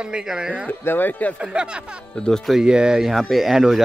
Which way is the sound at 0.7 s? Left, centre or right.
Left.